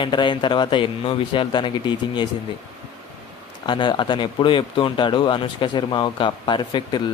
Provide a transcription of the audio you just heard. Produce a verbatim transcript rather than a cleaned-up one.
Enter అయిన తర్వాత ఎన్నో విషయాలు తనకి టీచింగ్ చేసింది. అన అతను ఎప్పుడూ చెప్తూ ఉంటాడు, అనుష్క శర్మ ఒక పర్ఫెక్ట్.